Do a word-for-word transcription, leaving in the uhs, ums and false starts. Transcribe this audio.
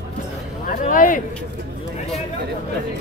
अरे भाई।